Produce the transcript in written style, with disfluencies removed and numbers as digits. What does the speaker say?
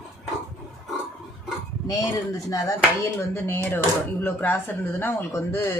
நேர் இருந்துச்சுன்னா தான் தையல் வந்து நேர வரும். இவ்வளோ கிராஸ் இருந்ததுன்னா உங்களுக்கு வந்து